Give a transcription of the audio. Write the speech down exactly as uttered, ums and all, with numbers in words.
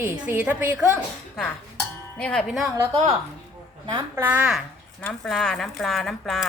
สี่ทัพพีครึ่งค่ะ นี่ค่ะพี่น้องแล้วก็ น้ำปลา น้ำปลา น้ำปลา น้ำปลา